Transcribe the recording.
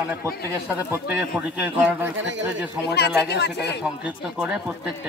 মানে প্রত্যেকের সাথে প্রত্যেকের পরিচয় করানোর ক্ষেত্রে যে সময়টা লাগে সেটাকে সংক্ষিপ্ত করে প্রত্যেক।